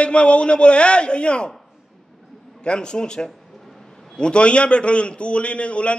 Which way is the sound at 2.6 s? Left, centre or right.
Left.